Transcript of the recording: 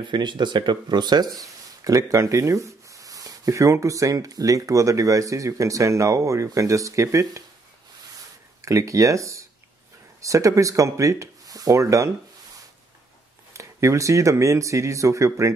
Finish the setup process. Click continue. If you want to send link to other devices, you can send now or you can just skip it. Click yes. Setup is complete, all done. You will see the main series of your printer.